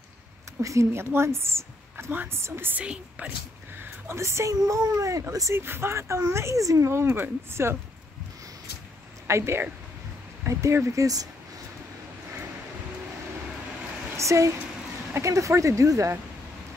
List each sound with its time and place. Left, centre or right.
0.6 s a woman's voice: right
2.8 s a woman's voice: centre
3.8 s speech: right
4.6 s speech: right
5.5 s a woman's voice: right
9.3 s a woman's voice: right
14.1 s speech: right